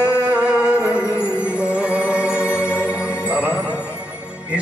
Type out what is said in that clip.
बाबा।